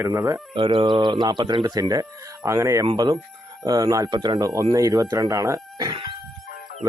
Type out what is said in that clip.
വരുന്നത് ഒരു 42 സെൻറ്റ്. അങ്ങനെ 80ഉം 42ഉം 1.22 ആണ്.